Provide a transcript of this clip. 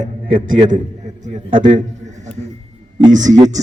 എത്തിയത്. അത് ഈ CH.